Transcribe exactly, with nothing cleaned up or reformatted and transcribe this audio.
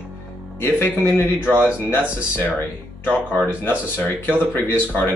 If a community draw is necessary, draw card is necessary, kill the previous card and